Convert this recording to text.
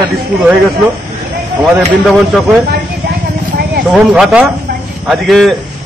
Dispute হয়ে গেছিল আমাদের বৃন্দাবন চকে শোভম ঘাটা আজকে।